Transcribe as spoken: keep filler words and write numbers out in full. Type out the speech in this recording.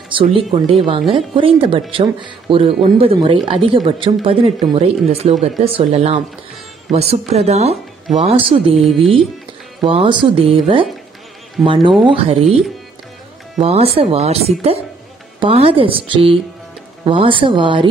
சொல்லிக்கொண்டே வாங்க. குறைந்தபட்சம் ஒரு ஒன்பது முறை, அதிகபட்சம் பதினெட்டு முறை இந்த ஸ்லோகத்தை சொல்லலாம். வசுப்ரதா வாசுதேவி வாசுதேவ மனோஹரி வாசவார்சித பாதஸ்ரீ வாசவாரி.